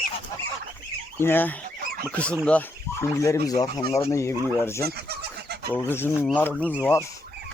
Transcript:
Yine bu kısımda hindilerimiz var. Onların da yemini vereceğim. Bıldırcınlarımız var.